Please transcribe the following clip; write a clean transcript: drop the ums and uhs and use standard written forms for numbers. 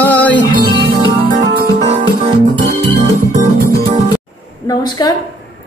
নমস্কার।